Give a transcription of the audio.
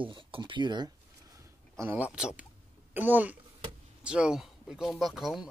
Computer and a laptop in one. So we're going back home.